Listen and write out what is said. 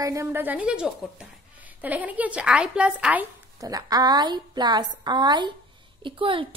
আমরা জানি যে যোগ করতে হয়। তাহলে এখানে কি হচ্ছে? I plus I, তাহলে I plus I equal.